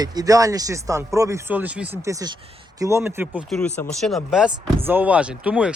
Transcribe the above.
Ідеальніший стан, пробіг всього лише 8 тисяч кілометрів, повторюся, машина без зауважень. Тому, якщо